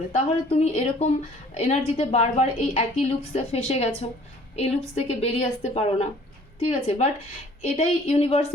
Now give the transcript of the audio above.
তাহলে তুমি এরকম এনার্জিতে বারবার এই একই লুপসে ফেসে গেছো, এই লুপস থেকে বেরিয়ে আসতে পারো না, ঠিক আছে? বাট এটাই ইউনিভার্স।